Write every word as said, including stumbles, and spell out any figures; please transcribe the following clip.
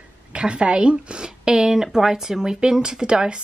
Cafe in Brighton. We've been to the Dice.